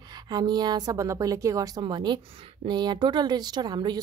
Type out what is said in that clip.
हामी यहाँ सबभन्दा पहिला के गर्छौँ भने यहाँ टोटल रेजिस्टर हाम्रो यो।